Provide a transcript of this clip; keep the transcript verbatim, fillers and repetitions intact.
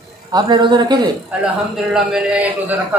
आपने रोज़े रखे थे? अल्हम्दुलिल्लाह मैंने एक रोज़ा रखा।